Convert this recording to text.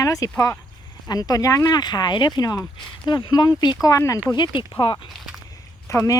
เราสิเพาะอันต้นยางนาขายเด้อพี่น้อง มองปีก่อนนั่นพวกยายติกเพาะ เฒ่าแม่